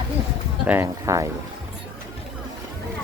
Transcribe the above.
แตงไทย